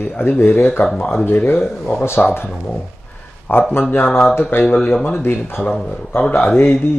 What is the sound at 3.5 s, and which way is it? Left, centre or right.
Speech, left.